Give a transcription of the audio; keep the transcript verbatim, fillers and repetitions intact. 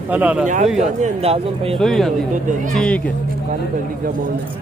ہلا ہلا، سوئی آ۔ اندازاً۔ سوئی آندی۔ ٹھیک ہے۔ کالی بگڑی گبن ہے۔